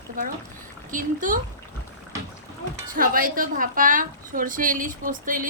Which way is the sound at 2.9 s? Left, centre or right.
Right.